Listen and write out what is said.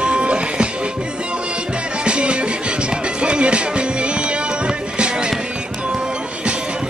Is it weird that I hear when you're turning me on, turning me on?